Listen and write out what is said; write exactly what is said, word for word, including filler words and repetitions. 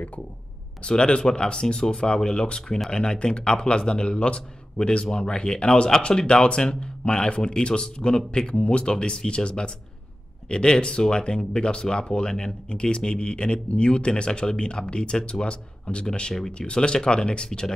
Cool. So that is what I've seen so far with the lock screen, and I think Apple has done a lot with this one right here. And I was actually doubting my iPhone eight was gonna pick most of these features, but it did. So I think big ups to Apple. And then in case maybe any new thing is actually being updated to us, I'm just gonna share with you. So let's check out the next feature that